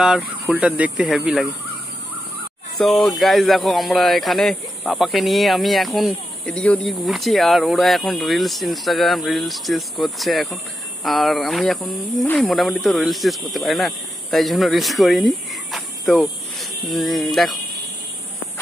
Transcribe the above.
আর ফুলটা দেখতে হেভি লাগে। সো গাইজ দেখো, আমরা এখানে পাপাকে নিয়ে আমি এখন এদিকে ওদিকে ঘুরছি, আর ওরা এখন reels, Instagram reels টিলস করছে এখন। আর আমি এখন মানে মোটামুটি তো রিলস টিলস করতে পারি না, তাই জন্য রিলস করিনি। তো দেখো।